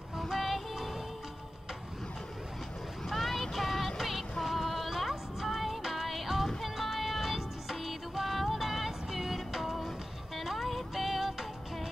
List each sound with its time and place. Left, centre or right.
0.2 s music: centre
3.1 s music: centre